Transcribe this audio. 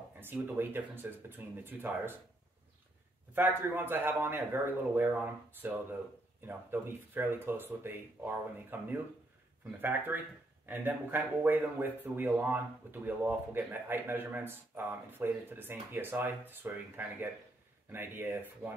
And see what the weight difference is between the two tires. The factory ones I have on there have very little wear on them, so they'll be fairly close to what they are when they come new from the factory. And then we'll weigh them with the wheel on, with the wheel off. We'll get height measurements inflated to the same PSI, just so we can kind of get an idea if one